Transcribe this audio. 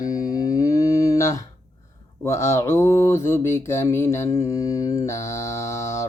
জান্নাহ ওয়া আউযু বিকা মিনান নার।